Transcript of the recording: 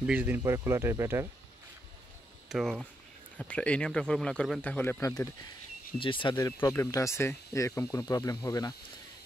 20 দিন পরে খোলাটাই বেটার। তো আপনারা এই নিয়মটা ফর্মুলা করবেন, তাহলে আপনাদের যে ছাদের প্রবলেমটা আছে এরকম কোনো প্রবলেম হবে না।